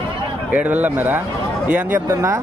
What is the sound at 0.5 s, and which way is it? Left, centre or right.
A man's voice, centre.